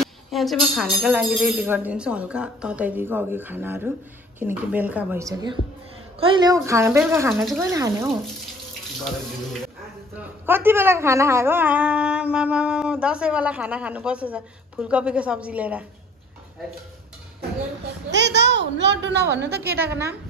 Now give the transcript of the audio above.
यहाँ चाहिँ म खानेको लागि रेडी गरिदिन्छु, हल्का तताइदिएको अघि खानाहरू, किनकि बेलुका भइसक्यो। कहिले हौ खाना, बेलुका खाना चाहिँ कहिले खाने हौ? कति बेलाको खाना खाएको? आमामामा, दसैँवाला खाना खानु बसेछ फुलकोपीको सब्जी लिएर। त्यही त हौ, लड्डु नभन्नु त केटाको नाम।